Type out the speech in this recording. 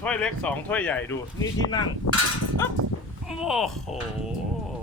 ถ้วยเล็กสองถ้วยใหญ่ดู นี่ที่นั่ง อ๊ะโอ้โห